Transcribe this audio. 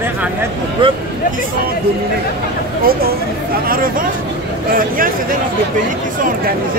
En aide aux peuples qui sont dominés. En revanche, il y a un certain nombre de pays qui sont organisés.